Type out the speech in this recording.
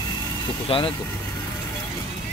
Suku sana tuh.